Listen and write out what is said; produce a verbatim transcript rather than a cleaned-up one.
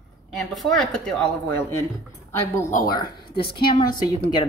And before I put the olive oil in, I will lower this camera so you can get a